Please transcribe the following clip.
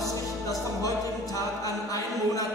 Ausrichten, dass vom heutigen Tag an ein Monat.